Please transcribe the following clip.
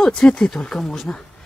Ну, цветы только можно.